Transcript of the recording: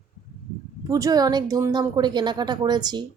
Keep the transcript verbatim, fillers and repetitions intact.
পুজোয় অনেক ধুমধাম করে কেনাকাটা করেছি।